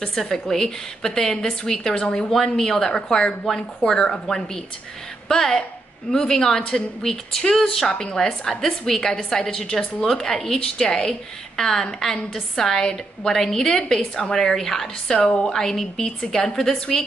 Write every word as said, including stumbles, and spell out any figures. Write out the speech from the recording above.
Specifically. But then this week there was only one meal that required one quarter of one beet. But moving on to week two's shopping list, uh, this week I decided to just look at each day um, and decide what I needed based on what I already had. So I need beets again for this week.